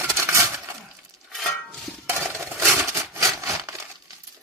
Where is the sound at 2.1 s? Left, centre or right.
Right.